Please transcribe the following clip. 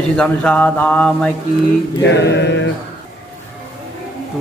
श्री धनुषा धाम की जय।